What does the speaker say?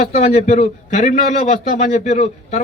వస్తామని చెప్పారు, కరీంనగర్లో వస్తామని చెప్పారు.